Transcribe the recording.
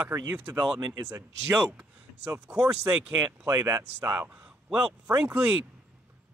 Youth development is a joke. So of course they can't play that style. Well, frankly,